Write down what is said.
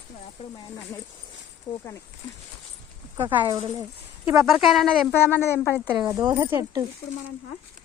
అప్పుడు మా ఆయన అన్నాడు పోకని. ఒక్క కాయ కూడా లేదు. ఈ బొబ్బరికాయ అన్నది ఎంపదామన్నది ఎంపనిస్తారు కదా, దోస చెట్టు. ఇప్పుడు మనం